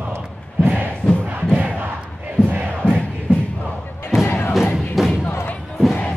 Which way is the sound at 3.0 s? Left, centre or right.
Centre.